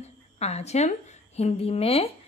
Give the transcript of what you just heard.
आज हम हिंदी में।